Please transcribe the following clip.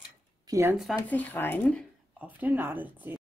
24 Reihen auf den Nadelziehen.